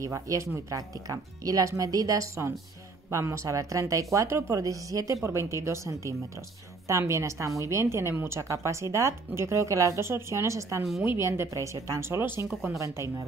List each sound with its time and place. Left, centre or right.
0.0 s speech: right
5.2 s speech: right
8.4 s a woman's voice: right